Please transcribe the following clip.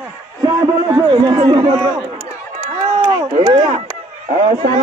Iya.